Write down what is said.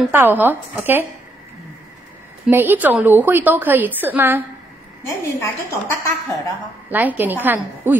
到哈，OK。每一种芦荟都可以吃吗？那你拿这种大大颗的哈。来给你看，喂。